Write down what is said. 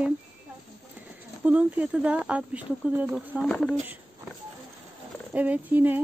Bunun fiyatı da 69 lira 90 kuruş. Evet, yine.